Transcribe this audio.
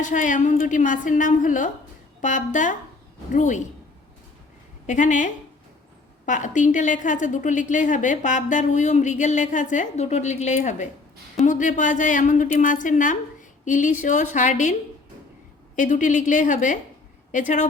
হয় এমন দুটি মাছের নাম হলো পাবদা, রুই। এখানে তিনটে লেখা আছে, দুটো লিখলেই হবে। পাবদা, রুই ও মৃগেল লেখা আছে, দুটো লিখলেই হবে। সমুদ্রে পাওয়া যায় এমন দুটি মাছের নাম ইলিশ ও সার্ডিন, এই দুটি লিখলেই হবে। এছাড়াও।